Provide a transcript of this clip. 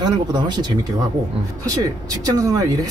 하는 것보다 훨씬 재밌기도 하고 사실 직장생활 일을.